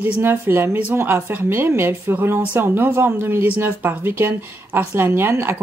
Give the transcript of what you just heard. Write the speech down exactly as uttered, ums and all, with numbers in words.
dix-neuf, la maison a fermé, mais elle fut relancée en novembre deux mille dix-neuf par Vicken Arslanian.